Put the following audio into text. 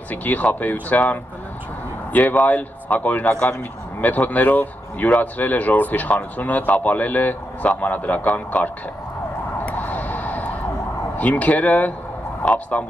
Կեղծիքի, խաբեության եւ այլ հակաօրինական մեթոդներով յուրացրել է ժողովրդի իշխանությունը, տապալել է սահմանադրական կարգը։ Հիմքերը ապստամբության։